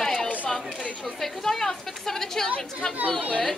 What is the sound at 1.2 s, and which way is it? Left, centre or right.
A woman's voice, centre.